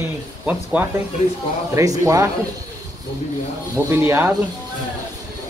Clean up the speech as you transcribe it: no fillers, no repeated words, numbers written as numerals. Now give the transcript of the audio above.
Quantos quartos, hein? 3 quartos. 3 quartos. Mobiliado. Mobiliado.